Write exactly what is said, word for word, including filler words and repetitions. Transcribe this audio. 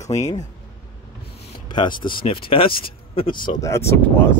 Clean. Passed the sniff test, so that's a plus.